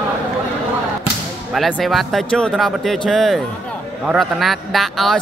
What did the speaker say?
បាទ សេវាទៅចូលទៅដល់ប្រទេសជេ រតនាដាក់ឲ្យ។